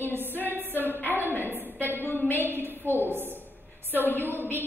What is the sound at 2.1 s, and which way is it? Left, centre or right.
Speech, left.